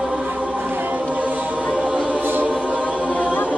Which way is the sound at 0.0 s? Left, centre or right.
Right.